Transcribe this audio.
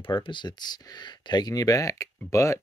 Purpose. It's taking you back, but